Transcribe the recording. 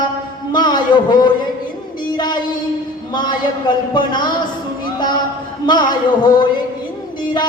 माय होय इंदिराई, my Kalpana Sunita, my होय इंदिरा.